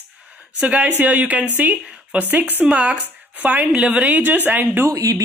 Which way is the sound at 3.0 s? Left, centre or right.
Right.